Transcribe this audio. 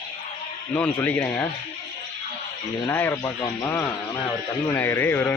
இன்னொன்று சொல்லிக்கிறேங்க, இங்கே விநாயகரை பார்க்க வந்தோம். ஆனால் அவர் கல் விநாயகர், இவர்.